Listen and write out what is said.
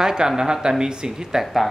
ายๆกันนะฮะแต่มีสิ่งที่แตกต่าง